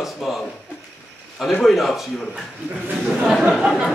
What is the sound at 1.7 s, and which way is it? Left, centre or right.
Speech, centre.